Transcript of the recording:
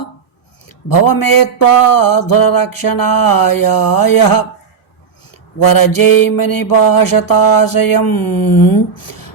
భవమేత్వాధురరక్షణాయ వరజైమిని భాషతాశయం.